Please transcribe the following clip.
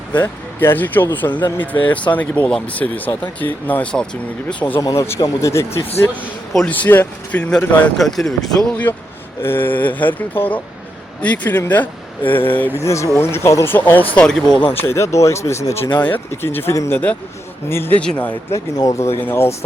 Ve gerçekçi olduğu söylenen mit ve efsane gibi olan bir seri zaten ki Knives Out filmi gibi. Son zamanlarda çıkan bu dedektifli polisiye filmleri gayet kaliteli ve güzel oluyor. Hercule Poirot ilk filmde bildiğiniz gibi oyuncu kadrosu All Star gibi olan şeyde Doğu Ekspresi'nde Cinayet. İkinci filmde de Nil'de Cinayet'le yine orada da yine All Star.